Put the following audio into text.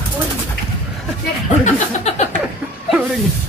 उड़ गया।